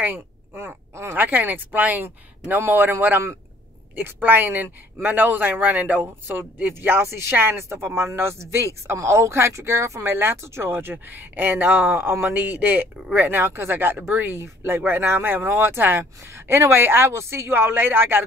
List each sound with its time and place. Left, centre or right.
0.0 s a sound: right
0.9 s a man's voice: right
6.2 s speech: right
10.1 s speech: right